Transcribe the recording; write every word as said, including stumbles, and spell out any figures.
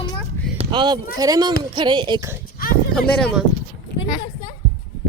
Al karaman kare, e, kameraman. Beni göster.